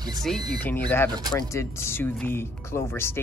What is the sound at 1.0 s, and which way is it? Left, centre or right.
Speech, centre.